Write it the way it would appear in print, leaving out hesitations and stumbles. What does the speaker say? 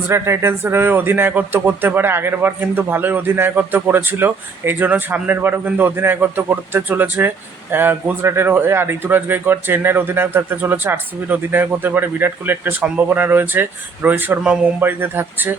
গুজরাট টাইটান্সের হয়ে অধিনায়কত্ব করতে পারে। আগের বার কিন্তু ভালোই অধিনায়কত্ব করেছিল, এই জন্য সামনের বারও কিন্তু অধিনায়কত্ব করতে চলেছে গুজরাটের হয়ে। আর ঋতুরাজ গাইকোয়াড় চেন্নাইয়ের অধিনায়ক থাকতে চলেছে, আরসিবির অধিনায়ক হতে পারে বিরাট কোহলি, একটা সম্ভাবনা রয়েছে। রোহিত শর্মা মুম্বাইতে থাকছে।